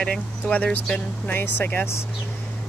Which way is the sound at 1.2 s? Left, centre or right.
Left.